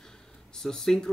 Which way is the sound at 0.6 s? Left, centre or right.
Centre.